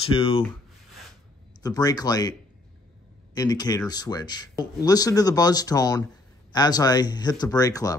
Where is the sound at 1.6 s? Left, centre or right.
Centre.